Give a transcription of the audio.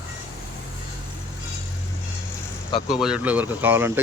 తక్కువ బడ్జెట్లో ఎవరికి కావాలంటే.